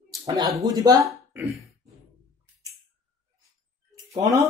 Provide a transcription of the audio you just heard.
ଆମେ ଆଗକୁ ଯିବା। କଣ?